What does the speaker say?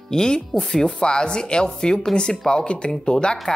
E o fio fase é o fio principal que tem toda a